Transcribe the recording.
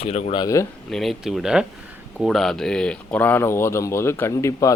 செஞ்சிடக்கூடாது, நினைத்து விட கூடாது. குரானை ஓதும் போது கண்டிப்பாக.